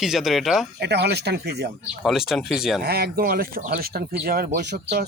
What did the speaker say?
কি জাতের এটা? এটা হলস্টাইন ফ্রিজিয়ান। Holstein Friesian. হ্যাঁ, একদম হলস্টাইন ফ্রিজিয়ানের বৈশিষ্ট্য।